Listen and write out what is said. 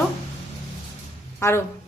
আরো।